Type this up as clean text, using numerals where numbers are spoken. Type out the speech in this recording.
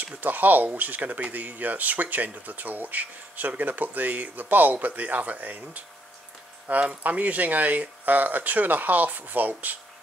With the holes is going to be the switch end of the torch, so we're going to put the bulb at the other end. I'm using a 2.5 volt.